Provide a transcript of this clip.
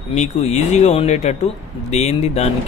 మీకు ఈజీగా ఉండేటట్టు దేంది దానికి.